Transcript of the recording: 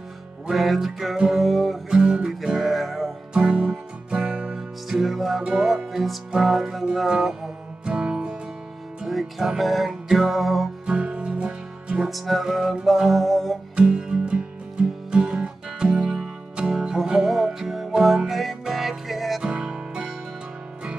Where to go, who'll be there? Still I walk this path alone. They come and go, it's never long. I hope to one day make it.